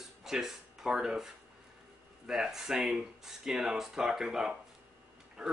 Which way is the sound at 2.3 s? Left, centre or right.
Centre.